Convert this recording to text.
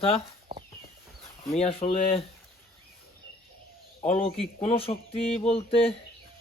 আমি আসলে অলৌকিক কোনো শক্তি বলতে।